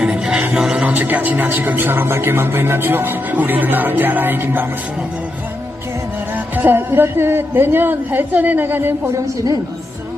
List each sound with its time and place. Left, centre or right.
0.0 s music: centre
0.9 s speech: right
6.3 s speech: right